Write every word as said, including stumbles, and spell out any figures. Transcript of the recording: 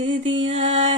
दिया।